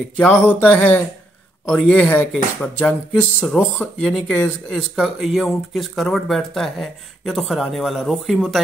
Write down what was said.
क्या होता है, और ये है कि इस पर जंग किस रुख, यानी कि इसका ये ऊँट किस करवट बैठता है, ये तो खैर आने वाला रुख ही।